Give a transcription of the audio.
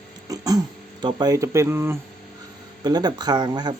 ต่อไปจะเป็นระดับคางนะครับ